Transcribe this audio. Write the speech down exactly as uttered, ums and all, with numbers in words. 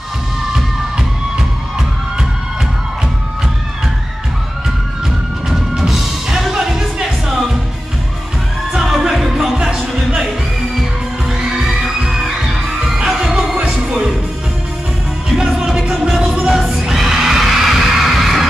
Everybody, this next song, it's on our record called Fashionably Late. I only have one question for you. You guys want to become rebels with us?